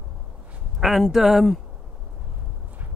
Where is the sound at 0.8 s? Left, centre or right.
Centre.